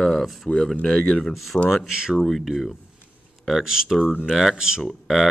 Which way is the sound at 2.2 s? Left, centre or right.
Centre.